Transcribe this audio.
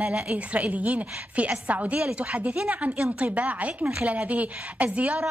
الإسرائيليين في السعودية، لتحدثينا عن انطباعك من خلال هذه الزيارة.